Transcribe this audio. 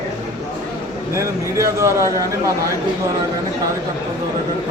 నేను మీడియా ద్వారా కానీ, మా నాయకుల ద్వారా కానీ, కార్యకర్తల ద్వారా కానీ.